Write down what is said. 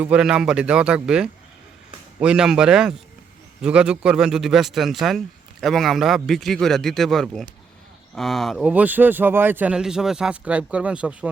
উপরে নাম্বারটি দেওয়া থাকবে, ওই নাম্বারে যোগাযোগ করবেন যদি ব্যস্ত চান, এবং আমরা বিক্রি করে দিতে পারবো। আর অবশ্যই সবাই চ্যানেলটি সবাই সাবস্ক্রাইব করবেন সবসময়।